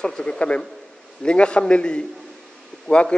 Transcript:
Sorte que quand même li nga xam ne lii waa kër.